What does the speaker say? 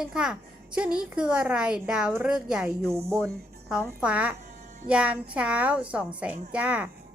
ค่ะ ชื่อนี้คืออะไรดาวฤกษ์ใหญ่อยู่บนท้องฟ้า ยามเช้าส่องแสงจ้า